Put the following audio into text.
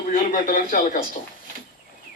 వేలు పెట్టాలంటే చాలా కష్టం.